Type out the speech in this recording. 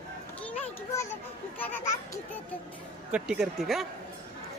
की नाही की बोल मी करत आत्ती. कट्टी करते का?